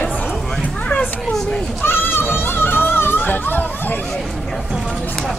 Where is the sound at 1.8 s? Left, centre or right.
Left.